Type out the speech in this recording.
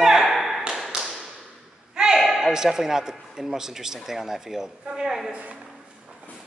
Hey! I was definitely not the most interesting thing on that field. Come here, Angus.